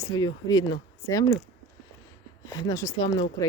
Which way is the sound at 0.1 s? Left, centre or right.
Centre.